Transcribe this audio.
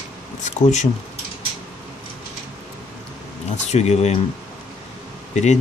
Скотчем отстегиваем передний.